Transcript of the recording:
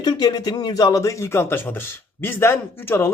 Türk Devleti'nin imzaladığı ilk antlaşmadır. Bizden 3 Aralık